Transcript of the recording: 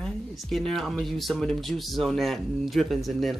It's getting there. I'm going to use some of them juices on that and drippings, and then